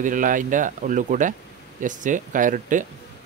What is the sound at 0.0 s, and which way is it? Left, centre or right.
Speech, right.